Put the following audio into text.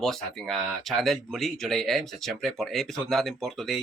Boss, sa ating channel muli, July M's. At syempre, for episode natin for today,